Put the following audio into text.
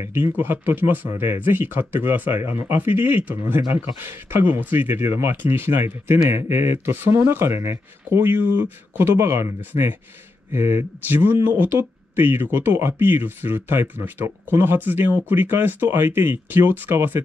リンク貼っときますので、ぜひ買ってください。アフィリエイトのね、なんかタグもついてるけど、まあ気にしないで。でね、その中でね、こういう言葉があるんですね。自分の劣っていることをアピールするタイプの人。この発言を繰り返すと相手に気を使わせ